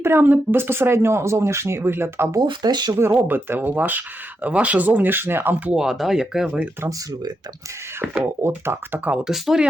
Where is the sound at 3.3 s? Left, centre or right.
Right.